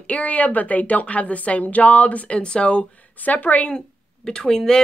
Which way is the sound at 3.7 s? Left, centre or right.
Left.